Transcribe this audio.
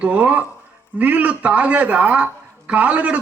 నీళ్లు తాగేదా, కాలుగడు.